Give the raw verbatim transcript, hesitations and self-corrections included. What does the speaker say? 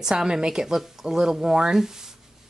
Some and make it look a little worn.